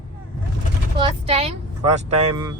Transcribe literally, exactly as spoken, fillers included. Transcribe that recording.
First time. First time.